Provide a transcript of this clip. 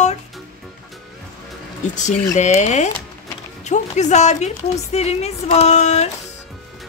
İçinde çok güzel bir posterimiz var.